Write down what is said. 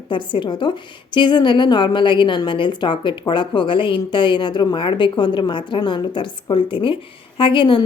ತರಿಸಿರೋದು. ಚೀಸನ್ನೆಲ್ಲ ನಾರ್ಮಲಾಗಿ ನಾನು ಮನೇಲಿ ಸ್ಟಾಕ್ ಇಟ್ಕೊಳ್ಳೋಕೆ ಹೋಗಲ್ಲ. ಇಂಥ ಏನಾದರೂ ಮಾಡಬೇಕು ಅಂದರೆ ಮಾತ್ರ ನಾನು ತರಿಸ್ಕೊಳ್ತೀನಿ. ಹಾಗೆ.